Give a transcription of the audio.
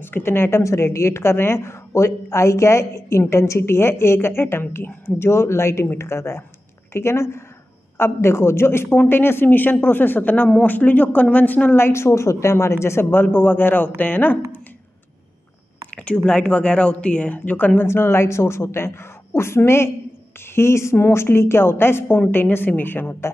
कितने atoms radiate कर रहे हैं, और आई क्या है, इंटेंसिटी है एक एटम की जो लाइट इमिट कर रहा है, ठीक है ना। अब देखो जो spontaneous emission process होता है ना, मोस्टली जो conventional light source होते हैं हमारे, जैसे बल्ब वगैरह होते हैं ना, ट्यूबलाइट वगैरह होती है, जो conventional light source होते हैं उसमें ही मोस्टली क्या होता है, स्पॉन्टेनियस इमिशन होता है।